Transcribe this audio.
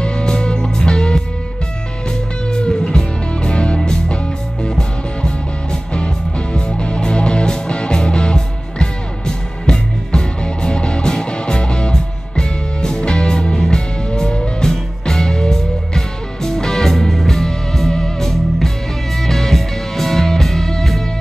(no speech)